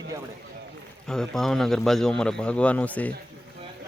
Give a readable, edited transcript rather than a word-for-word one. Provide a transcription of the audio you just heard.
હવે ભાવનગર બાજુ અમારે ભાગવાનું છે.